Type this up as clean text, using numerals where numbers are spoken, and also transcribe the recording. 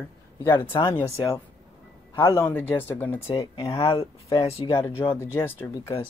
You got to time yourself how long the jester going to take and how fast you got to draw the jester, because